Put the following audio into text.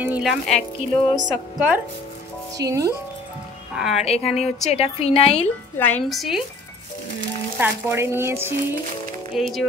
নিলাম 1 কিলো শক্কর চিনি, আর এখানে হচ্ছে এটা ফিনাইল লাইমসি। তারপরে নিয়েছি এই যে।